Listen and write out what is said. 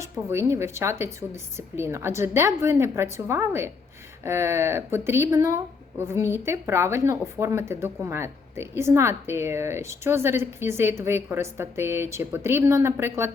Повинні вивчати цю дисципліну, адже де б ви не працювали, потрібно вміти правильно оформити документи і знати, що за реквізит використати, чи потрібно, наприклад,